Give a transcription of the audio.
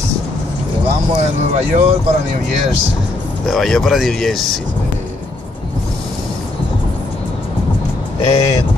Vamos de Nueva York para New Jersey. Nueva York para New Jersey.